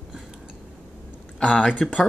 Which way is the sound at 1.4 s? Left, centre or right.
Left.